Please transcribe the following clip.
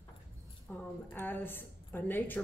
As a nature